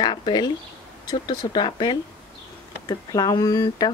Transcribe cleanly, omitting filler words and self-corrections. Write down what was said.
Apple, ছোট্ট ছোট apple. তো ফ্লামটা।